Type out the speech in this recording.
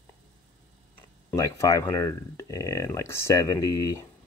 Like 570.